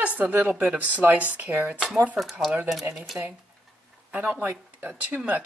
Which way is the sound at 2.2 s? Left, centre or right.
Centre.